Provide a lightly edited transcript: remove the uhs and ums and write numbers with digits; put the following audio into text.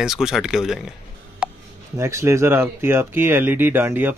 कुछ हटके हो जाएंगे। नेक्स्ट लेज़र आती है आपकी LED dandiya.